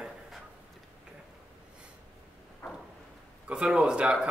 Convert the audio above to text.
Okay. GoThunderwolves.com.